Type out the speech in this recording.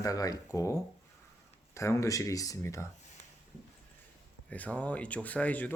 베란다가 있고 다용도실이 있습니다. 그래서 이쪽 사이즈도.